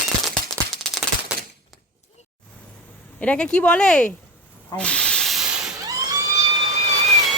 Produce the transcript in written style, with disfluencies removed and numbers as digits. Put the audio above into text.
এটাকে কি বলে?